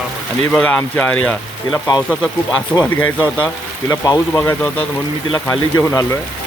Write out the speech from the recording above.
आणि ही बघा आमची आर्या, तिला पावसाचा खूप आस्वाद घ्यायचा होता, तिला पाऊस बघायचा होता, म्हणून मी तिला खाली घेऊन आलोय.